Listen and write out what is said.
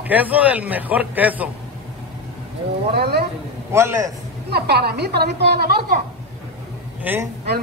Queso del mejor queso. Órale. ¿Cuál es? No, para mí, para la marca. ¿Eh? El